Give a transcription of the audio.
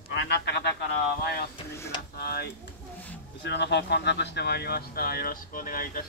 ご覧になった方から前をお進みください。後ろの方混雑してまいりました。よろしくお願いいたし